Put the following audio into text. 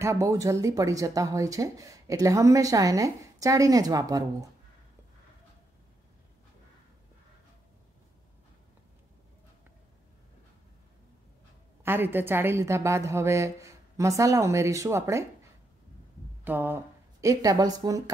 બહુ જલ્દી પડી જતા હોય છે, એટલે હંમેશા એને ચાળીને જ વાપરવું. આ રીતે ચાળી લીધા બાદ હવે મસાલા ઉમેરીશું આપણે. તો 1 ટેબલ સ્પૂન.